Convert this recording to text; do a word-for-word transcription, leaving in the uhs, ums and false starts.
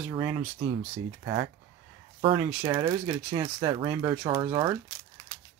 Your random Steam Siege pack. Burning Shadows, get a chance at that Rainbow Charizard.